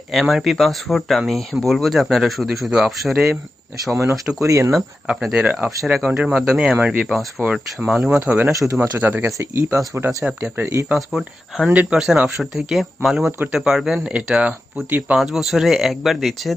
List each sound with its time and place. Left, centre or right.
0.1 s speech: centre
3.9 s speech: right
4.7 s speech: centre
8.2 s speech: right
8.5 s speech: right
9.0 s speech: right
9.2 s speech: right
10.4 s speech: right
10.9 s speech: centre
11.7 s speech: centre
15.1 s speech: centre